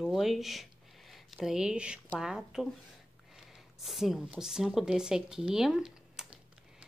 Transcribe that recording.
2, 3, 4, 5. 5 desse aqui.